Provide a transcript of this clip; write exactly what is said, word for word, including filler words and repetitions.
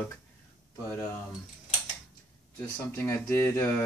But um, just something I did. Uh,